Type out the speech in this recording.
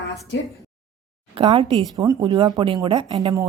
Last 1/4 teaspoon ഉലുവാപ്പൊടിയും കൂടെ അതിന്റെ.